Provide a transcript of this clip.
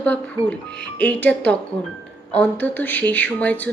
বা ফুল, এইটা তখন অন্তত সেই সময়ের জন্য।